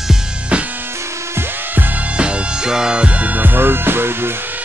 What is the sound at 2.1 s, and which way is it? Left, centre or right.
Music, right.